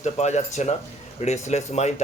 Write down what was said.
পাওয়া যাচ্ছে না, রেস্টলেস মাইন্ড।